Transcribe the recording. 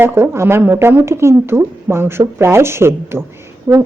দেখো আমার মোটামুটি কিন্তু মাংস প্রায় সেদ্ধ এবং